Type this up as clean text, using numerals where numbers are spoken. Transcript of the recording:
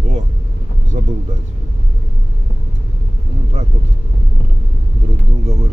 О, забыл дать. Вот так вот друг друга.